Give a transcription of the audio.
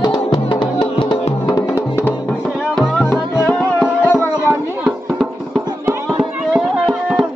भगवान।